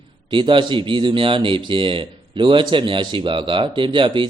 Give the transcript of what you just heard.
ဒေသရှိပြည်သူများအနေဖြင့် လိုအပ်ချက်များရှိပါက တင်ပြပေး